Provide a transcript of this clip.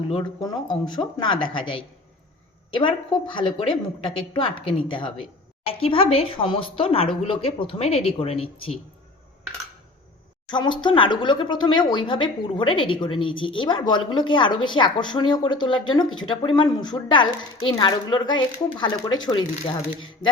তুলোর কোনো অংশ না দেখা যায়। এবার খুব ভালো করে মুখটাকে একটু আটকে নিতে হবে। একইভাবে সমস্ত নাড়ুগুলোকে প্রথমে রেডি করে নিচ্ছি। সমস্ত নাড়ুগুলোকে প্রথমে ওইভাবে পুর ভরে রেডি করে নিয়েছি। এবার বলগুলোকে আরও বেশি আকর্ষণীয় করে তোলার জন্য কিছুটা পরিমাণ মুসুর ডাল এই নাড়ুগুলোর গায়ে খুব ভালো করে ছড়িয়ে দিতে হবে।